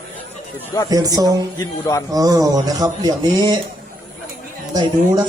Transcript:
สุดยอด เปลี่ยนทรง ยินอุดร โอ้นะครับเหลี่ยมนี้ ได้ดูนะ